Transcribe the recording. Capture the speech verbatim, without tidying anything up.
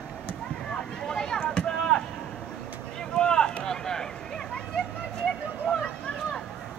Три, два.